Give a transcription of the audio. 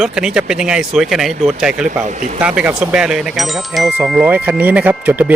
รถคันนี้จะเป็นยังไงสวยแค่ไหนโดนใจกันหรือเปล่า ติดตามไปกับส้มแบ้เลยนะครับ L 200 คันนี้นะครับจดทะเบียน